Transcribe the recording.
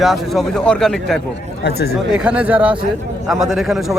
যা আসে সবই organic type of. আচ্ছা। তো এখানে যারা আসে, আমাদের এখানে সবাই।